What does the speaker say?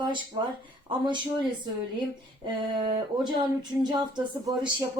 Aşk var ama şöyle söyleyeyim, ocağın 3. haftası barış yapabilir.